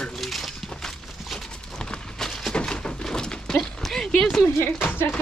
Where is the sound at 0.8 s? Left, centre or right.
Centre.